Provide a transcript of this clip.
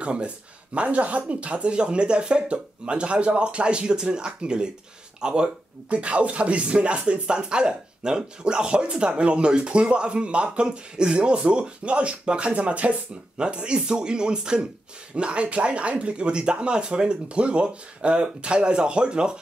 Ist. Manche hatten tatsächlich auch nette Effekte, manche habe ich aber auch gleich wieder zu den Akten gelegt. Aber gekauft habe ich sie in erster Instanz alle. Ne? Und auch heutzutage, wenn noch ein neues Pulver auf den Markt kommt, ist es immer so, na, man kann es ja mal testen. Ne? Das ist so in uns drin. Einen kleinen Einblick über die damals verwendeten Pulver, teilweise auch heute noch,